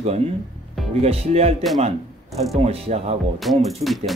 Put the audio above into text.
우리가 신뢰할 때만 활동을 시작하고 도움을 주기 때문에.